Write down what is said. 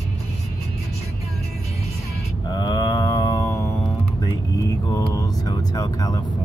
Oh, the Eagles, Hotel California.